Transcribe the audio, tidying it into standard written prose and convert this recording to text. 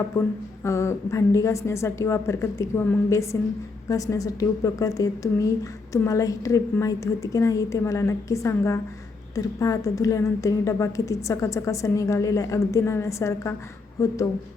आपण भांडी घासण्यासाठी वापर करते किंवा मग बेसिन घासण्यासाठी उपयोग करते. तुम्हाला ही ट्रिप माहिती होती की नाही ते मला नक्की सांगा. तर पहा, आता धुल्यानंतर डबा किती चकाचक असा निघालेला आहे, अगदी नव्यासारखा होतो.